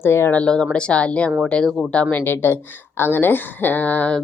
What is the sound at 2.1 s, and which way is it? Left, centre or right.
A woman's voice, left.